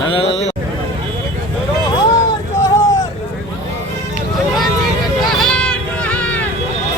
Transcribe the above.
జోహార్ జోహార్.